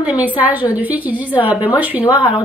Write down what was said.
Des messages de filles qui disent ben moi je suis noire alors.